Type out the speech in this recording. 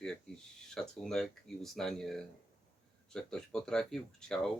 Jakiś szacunek i uznanie, że ktoś potrafił, chciał.